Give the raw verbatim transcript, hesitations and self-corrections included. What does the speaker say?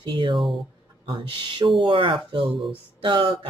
Feel unsure. I feel a little stuck.